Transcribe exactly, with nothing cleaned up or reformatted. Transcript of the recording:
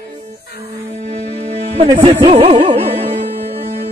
મને સીધું.